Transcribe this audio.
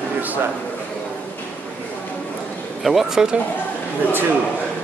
Your son. A what photo? The tomb.